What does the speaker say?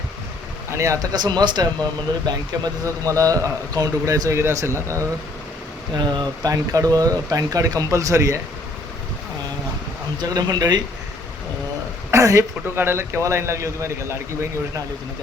आणि आता कसं मस्त आहे म्हणजे बँकेमध्ये जर तुम्हाला अकाउंट उघडायचं वगैरे असेल ना, तर पॅन कार्डवर pan card compulsory आहे. आमच्याकडे मंडळी हे फोटो काढायला केव्हा लाईन लागली होती माहिती का? लाडकी बहीण योजना आली होती ना.